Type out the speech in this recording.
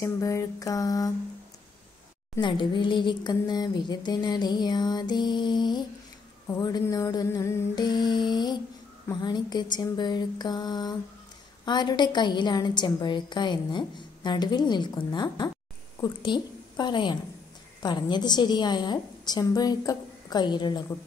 ചെമ്പഴുക്ക. നടുവിലിരിക്കുന്ന വിരുദ്ധനറിയാതെ ഓടുന്നോടുന്നുണ്ടേ മാണിക്ക ചെമ്പഴുക്ക. ആരുടെ കയ്യിലാണ് ചെമ്പഴുക്ക എന്ന് നടുവിൽ നിൽക്കുന്ന കുട്ടി പറയണം. പറഞ്ഞത് ശരിയായാൽ ചെമ്പഴുക്ക കയ്യിലുള്ള കുട്ടി.